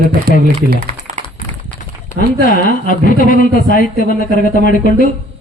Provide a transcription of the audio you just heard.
ತಪ್ಪಾಗ್ಲಿಕ್ಕಿಲ್ಲ ಅಂತ ಅದ್ಭುತವಾದಂತಹ ಸಾಹಿತ್ಯವನ್ನ ಕರಗತ ಮಾಡಿಕೊಂಡು.